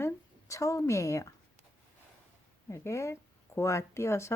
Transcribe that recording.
처음이에요. 이렇게 고아 띄어서.